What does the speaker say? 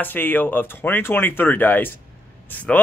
Last video of 2023, guys. It's the